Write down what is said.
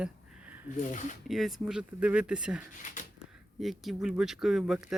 Да. І ось можете дивитися, які бульбочкові бактерії.